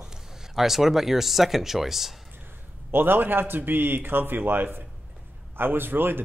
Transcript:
All right, so what about your second choice? Well, that would have to be ComfiLife. I was really